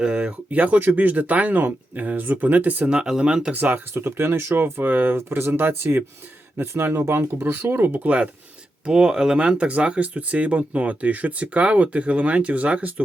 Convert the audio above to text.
Я хочу більш детально зупинитися на елементах захисту. Тобто я знайшов в презентації Національного банку брошуру, буклет по елементах захисту цієї банкноти. І що цікаво, тих елементів захисту